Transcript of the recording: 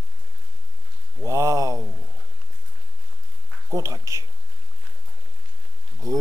Waouh. Contrac. Go.